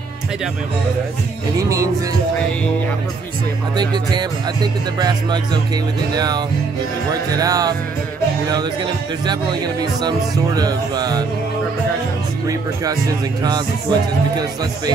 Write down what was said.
I definitely apologize. And he means it. I profusely apologize. I think that the Brass Mug's okay with it now. We worked it out. You know, there's definitely gonna be some sort of repercussions and consequences because let's face